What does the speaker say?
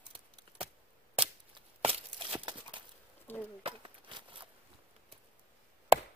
There we go.